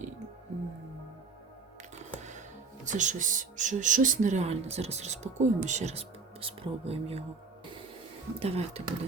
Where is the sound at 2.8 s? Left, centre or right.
Right.